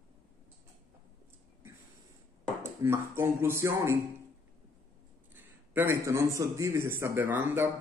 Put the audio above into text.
Ma conclusioni? Premetto, non so dirvi se sta bevanda.